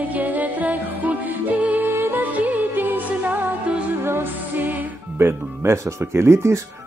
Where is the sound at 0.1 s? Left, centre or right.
Right.